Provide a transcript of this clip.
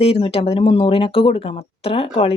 250-ന് 300-നൊക്കെ കൊടുക്കാം. അത്ര ക്വാളിറ്റി.